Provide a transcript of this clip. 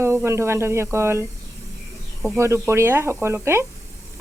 বন্ধু বান্ধৱীসকল, শুভ দুপৰীয়া সকলোকে।